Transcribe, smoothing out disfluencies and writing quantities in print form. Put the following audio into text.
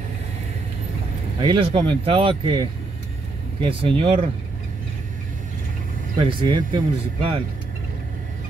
Ahí les comentaba que el señor presidente municipal